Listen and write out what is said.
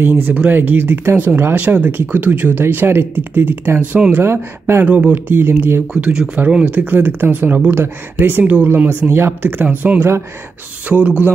Buraya girdikten sonra aşağıdaki kutucuğu da işaretledikten sonra ben robot değilim diye kutucuk var. Onu tıkladıktan sonra burada resim doğrulamasını yaptıktan sonra sorgulama.